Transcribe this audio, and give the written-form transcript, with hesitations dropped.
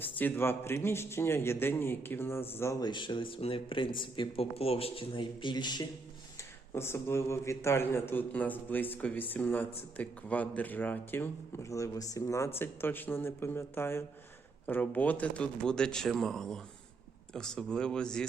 Ось ці два приміщення єдині, які в нас залишились. Вони, в принципі, по площі найбільші. Особливо вітальня тут у нас близько 18 квадратів, можливо, 17, точно не пам'ятаю. Роботи тут буде чимало, особливо зі